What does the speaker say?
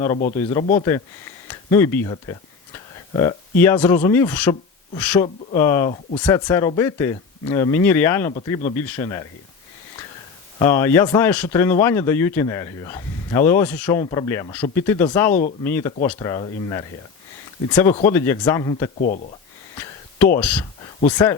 На роботу і з роботи, ну і бігати. І я зрозумів, що щоб усе це робити, мені реально потрібно більше енергії. Я знаю, що тренування дають енергію, але ось у чому проблема. Щоб піти до залу, мені також треба енергія. І це виходить як замкнуте коло. Тож, усе,